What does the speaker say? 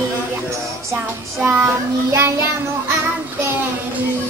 沙沙米呀呀诺安德里。